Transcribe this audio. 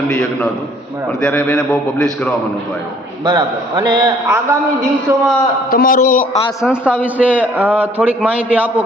યજ્ઞ હતું, પણ ત્યારે એને બહુ પબ્લિશ કરવામાં નહોતો આવ્યો. બરાબર. અને આગામી દિવસોમાં તમારું આ સંસ્થા વિશે થોડીક માહિતી આપો.